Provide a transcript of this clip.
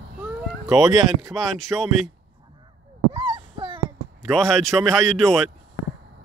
Go again. Come on, show me. Go ahead, show me how you do it.